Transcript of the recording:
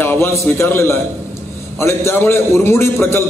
आव्हान स्वीकारलेलं आहे आणि त्यामुळे उरमोडी प्रकल्प.